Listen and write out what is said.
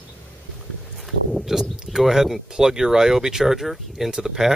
Just go ahead and plug your Ryobi charger into the pack.